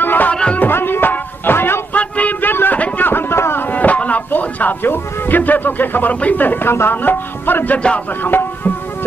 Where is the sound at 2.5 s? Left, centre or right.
Left.